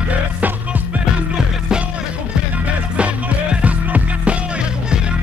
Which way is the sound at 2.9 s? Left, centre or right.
Right.